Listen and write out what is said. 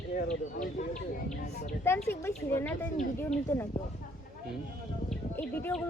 তানসিক ভাই ছিল না, তাই ভিডিও নিত না কেউ। এই ভিডিওগুলো।